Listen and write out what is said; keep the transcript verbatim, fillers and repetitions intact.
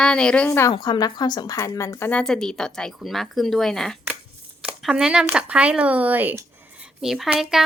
ในเรื่องราวของความรักความสัมพันธ์มันก็น่าจะดีต่อใจคุณมากขึ้นด้วยนะ คำแนะนำจากไพ่เลย มีไพ่เก้า